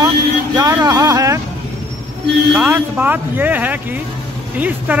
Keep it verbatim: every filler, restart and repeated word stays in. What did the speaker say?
जा रहा है। खास बात यह है कि इस तरह।